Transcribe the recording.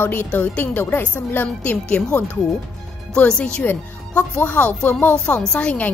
Đi tới tinh đấu đại sâm lâm tìm kiếm hồn thú. Vừa di chuyển, Hoắc Vũ Hạo vừa mô phỏng ra hình ảnh.